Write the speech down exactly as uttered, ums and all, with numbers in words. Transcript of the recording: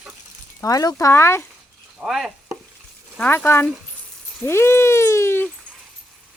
ถอยลูกถอย โอ้ย ถอยก่อนอี